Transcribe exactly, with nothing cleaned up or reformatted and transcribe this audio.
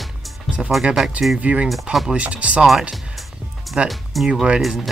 So if I go back to viewing the published site, that new word isn't there.